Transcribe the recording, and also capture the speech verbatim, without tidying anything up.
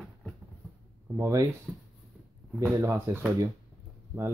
Como veis, vienen los accesorios, ¿vale?